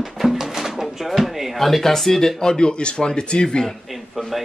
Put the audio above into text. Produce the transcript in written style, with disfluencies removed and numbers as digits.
And you can see the audio is from the TV.